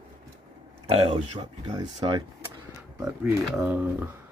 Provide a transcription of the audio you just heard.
I always drop you guys, sorry. But we are.